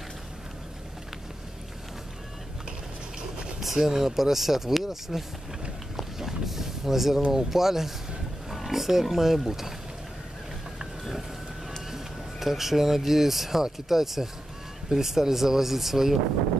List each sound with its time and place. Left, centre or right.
3.2 s a sound: right
3.6 s speech: centre
5.9 s boat: centre
7.3 s speech: centre
8.5 s wild animals: centre
9.1 s speech: centre
11.9 s speech: centre